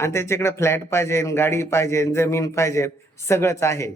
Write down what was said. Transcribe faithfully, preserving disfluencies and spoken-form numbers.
आणि त्याच्याकडे फ्लॅट पाहिजे, गाडी पाहिजे, जमीन पाहिजे, सगळंच आहे.